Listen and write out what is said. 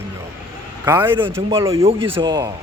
과일은 정말로 여기서.